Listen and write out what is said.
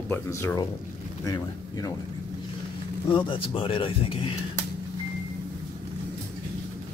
Buttons are all, anyway, you know what I mean. Well, that's about it, I think, eh?